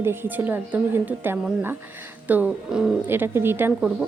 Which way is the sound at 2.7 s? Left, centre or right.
Centre.